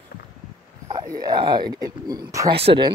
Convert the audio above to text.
precedent.